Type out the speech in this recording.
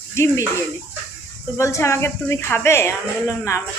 ডিম বিরিয়ানি। তো বলছে আমাকে তুমি খাবে? আমি বললাম না, আমার।